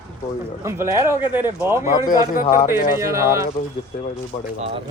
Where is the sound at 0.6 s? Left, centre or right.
Centre.